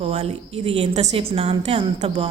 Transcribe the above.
ఇది ఎంతసేపు నానితే అంత బాగుంటుంది.